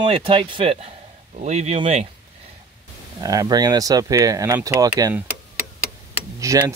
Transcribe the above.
A tight fit, believe you me. I'm bringing this up here, and I'm talking gentle.